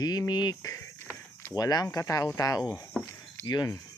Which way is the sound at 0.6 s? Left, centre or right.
Left.